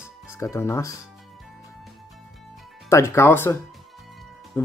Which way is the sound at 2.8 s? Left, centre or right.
Centre.